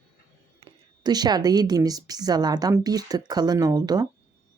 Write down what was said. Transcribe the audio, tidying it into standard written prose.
Dışarıda yediğimiz pizzalardan bir tık kalın oldu.